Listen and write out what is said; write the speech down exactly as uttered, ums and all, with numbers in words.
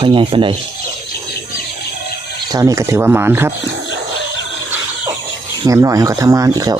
ค่อยใหญ่ปานใด เช้านี้ก็ถือว่าหมานครับ แงมหน่อยเขาก็ทำงานอีกแล้ว